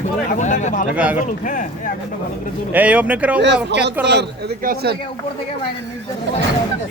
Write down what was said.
আগুনটাকে ভালো করে জ্বলুক, হ্যাঁ, এই আগুনটা ভালো করে জ্বলুক। এই অমনি করে ক্যাচ করা লাগবে। এদিকে আসেন। উপর থেকে বাইরে নিচে।